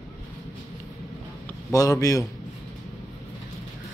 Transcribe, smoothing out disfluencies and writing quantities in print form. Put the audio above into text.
Both of you.